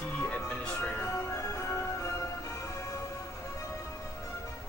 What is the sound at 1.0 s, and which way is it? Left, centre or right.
Music, left.